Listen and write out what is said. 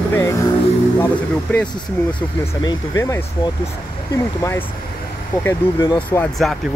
Lá você vê o preço, simula seu financiamento, vê mais fotos e muito mais. Qualquer dúvida, nosso WhatsApp.